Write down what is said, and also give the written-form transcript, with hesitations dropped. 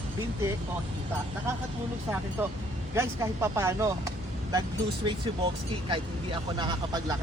Binti o hita. Nakakatulong sa akin to. Guys, kahit papano, nag-lose weight si Bogski kahit hindi ako nakakapaglakad.